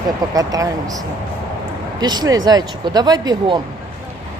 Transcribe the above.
Покатаємося. Пішли, зайчику, давай бігом.